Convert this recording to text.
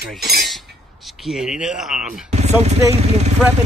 Right, let's get it on. So today we've been prepping.